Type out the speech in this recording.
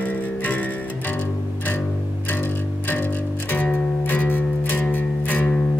(no speech)